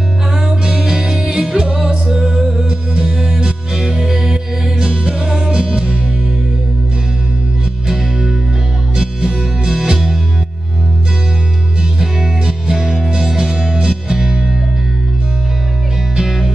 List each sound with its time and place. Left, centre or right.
0.5 s music: centre
7.9 s music: centre
12.0 s music: centre
16.2 s music: centre